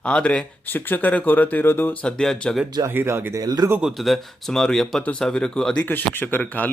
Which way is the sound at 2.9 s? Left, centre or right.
Right.